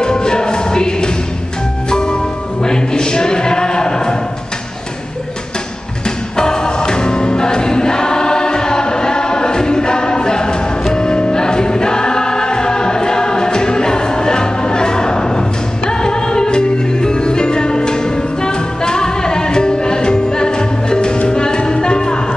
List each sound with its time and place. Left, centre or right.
0.0 s music: left
2.6 s a sound: left
6.0 s music: left
10.9 s choir: left
21.3 s music: left